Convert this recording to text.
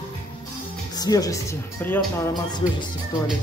Свежести. Приятный аромат свежести в туалете.